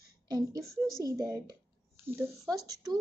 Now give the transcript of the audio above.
And if you see that the first two